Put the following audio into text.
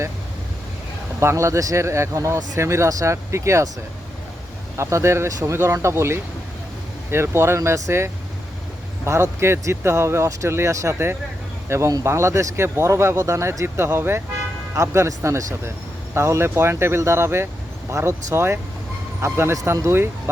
বাংলাদেশের এখনও সেমির আশা টিকে আছে। আপনাদের সমীকরণটা বলি, এর পরের ম্যাচে ভারতকে জিততে হবে অস্ট্রেলিয়ার সাথে এবং বাংলাদেশকে বড় ব্যবধানে জিততে হবে আফগানিস্তানের সাথে। তাহলে পয়েন্ট টেবিল দাঁড়াবে ভারত 6, আফগানিস্তান 2।